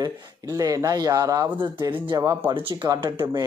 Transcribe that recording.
இல்லேன்னா யாராவது தெரிஞ்சவா படிச்சு காட்டட்டுமே.